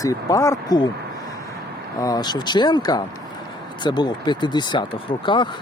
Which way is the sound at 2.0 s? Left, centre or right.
Centre.